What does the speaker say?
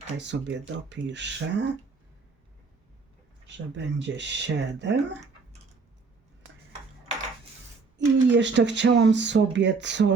Tutaj sobie dopiszę, że będzie 7. I jeszcze chciałam sobie coś.